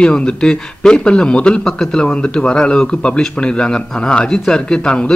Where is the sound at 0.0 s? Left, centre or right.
Centre.